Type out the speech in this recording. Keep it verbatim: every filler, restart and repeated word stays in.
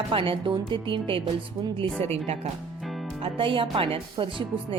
पाण्यात दोन ते तीन टेबलस्पून ग्लिसरीन टाका. आता या पाण्यात फरशी पुसण्याचे.